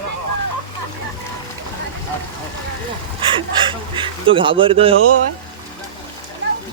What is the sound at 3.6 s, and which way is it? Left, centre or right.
Speech, centre.